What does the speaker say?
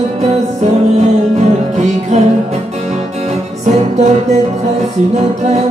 Semaine qui craint cette détresse, une trêve.